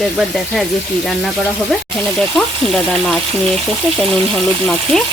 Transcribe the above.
একবার দেখা আজকে কী রান্না করা হবে। এখানে দেখো দাদা মাছ নিয়ে এসেছে, তো নুন হলুদ মাখিয়ে।